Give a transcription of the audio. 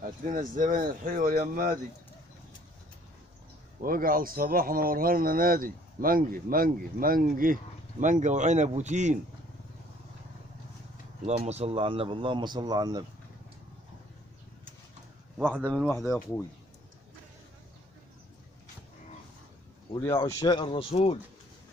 هات لنا الزمان الحلو اليمادي، واجعل صباحنا ونهارنا نادي. مانجي مانجي مانجي مانجا وعنب وتين. اللهم صل على النبي، اللهم صل على النبي. واحدة من واحدة يا أخوي. وليا عشاق الرسول.